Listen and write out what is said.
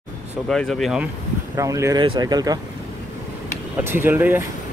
So guys अभी हम round ले रहे हैं साइकिल का, अच्छी चल रही है।